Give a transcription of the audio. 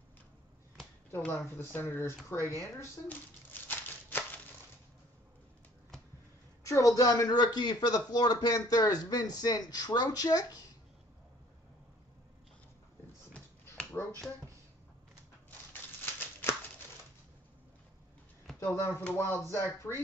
Double diamond for the Senators, Craig Anderson. Triple diamond rookie for the Florida Panthers, Vincent Trocheck. Vincent Trocheck. Double diamond for the Wild, Zach Parise.